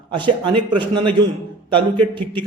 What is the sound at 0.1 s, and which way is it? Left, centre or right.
A man's voice, centre.